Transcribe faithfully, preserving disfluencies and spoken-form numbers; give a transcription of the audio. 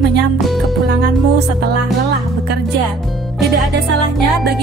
Menyambut kepulanganmu setelah lelah bekerja. Tidak ada salahnya bagi